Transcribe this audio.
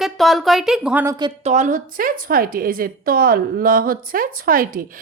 তল কয়টি? ঘনকের তল হচ্ছে 6টি। এই যে তল ল হচ্ছে 6টি।